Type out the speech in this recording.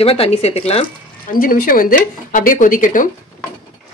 கொஞ்சமாக தண்ணி சேர்த்துக்கலாம். 5 நிமிஷம் வந்து அப்படியே கொதிக்கட்டும்.